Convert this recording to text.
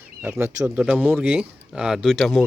আপনার 14টা মুরগি আর 2টা মোরগ।